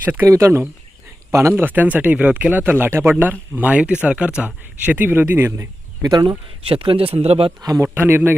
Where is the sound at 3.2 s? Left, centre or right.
Right.